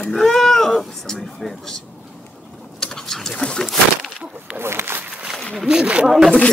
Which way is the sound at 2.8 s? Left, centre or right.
Centre.